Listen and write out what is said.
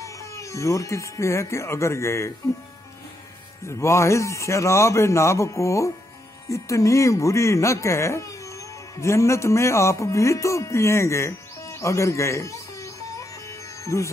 जोर किस पे है कि अगर गए। वाहिद शराब नाब को इतनी बुरी न कह, जन्नत में आप भी तो पिएंगे अगर गए। दूसरा।